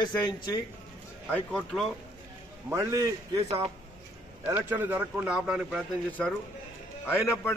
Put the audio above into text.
Case వేయించి హైకోర్టులో మళ్లీ కేసు ఎలక్షన్ జరగకుండా ఆపడానికి ప్రయత్నం చేశారు. అయినప్పటికీ.